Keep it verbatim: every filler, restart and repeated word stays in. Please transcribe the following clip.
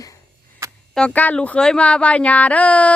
ต้องการลูกเคยมาบายหยาเด้อ.